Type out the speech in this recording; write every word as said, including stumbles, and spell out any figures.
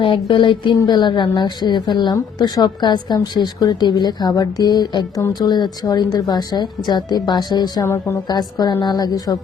এক বেলায় তিন বেলার রান্না সেরে ফেললাম। তো সব কাজ কাম শেষ করে টেবিলে খাবার দিয়ে একদম চলে যাচ্ছে অরিন্দের বাসায়, যাতে বাসায় এসে আমার কোনো কাজ করা না লাগে, সব।